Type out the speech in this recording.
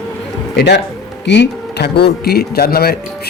এটা কি ঠাকুর কি যার নামে?